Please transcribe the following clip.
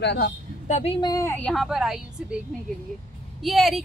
रहा था, तभी मैं यहाँ पर आई उसे देखने के लिए। ये।